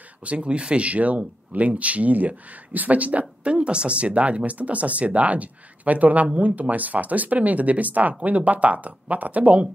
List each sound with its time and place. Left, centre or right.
0.2 s speech: right